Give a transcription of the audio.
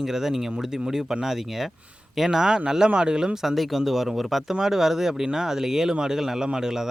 நீங்கள் முடிவு பண்ணாதீங்க. ஏன்னா நல்ல மாடுகளும் சந்தைக்கு வந்து வரும். ஒரு 10 மாடு வருது அப்படின்னா அதில் 7 மாடுகள் நல்ல மாடுகளாக.